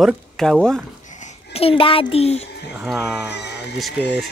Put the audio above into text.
और क्या हुआ? दादी। हाँ, जिसके।